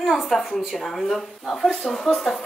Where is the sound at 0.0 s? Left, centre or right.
Centre.